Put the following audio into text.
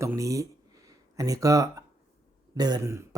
ตรงนี้ อันนี้ก็ เดิน